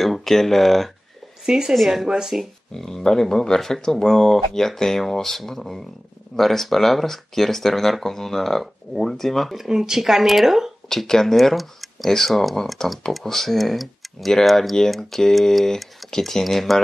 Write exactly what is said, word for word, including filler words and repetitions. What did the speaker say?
O que la... Sí, sería Sí. algo así. Vale, bueno, perfecto. Bueno, ya tenemos, bueno, varias palabras. ¿Quieres terminar con una última? Un chicanero. Chicanero. Eso, bueno, tampoco sé. Diré a alguien que, que tiene mala.